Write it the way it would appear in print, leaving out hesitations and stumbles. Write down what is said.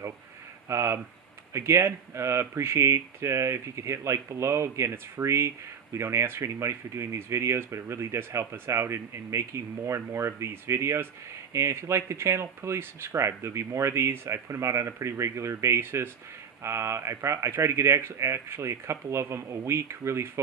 So, again, appreciate if you could hit like below. Again, it's free. We don't ask for any money for doing these videos, but it really does help us out in making more and more of these videos. And if you like the channel, please subscribe. There'll be more of these. I put them out on a pretty regular basis. I try to get actually a couple of them a week, really.